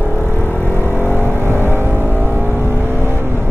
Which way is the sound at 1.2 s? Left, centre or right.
Right.